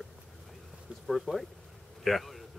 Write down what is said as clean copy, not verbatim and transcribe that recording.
This first flight? Yeah.